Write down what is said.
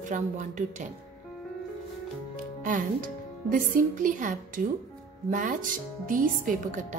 from 1 to 10. And they simply have to match these paper